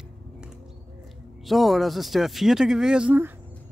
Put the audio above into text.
So, das ist der vierte gewesen.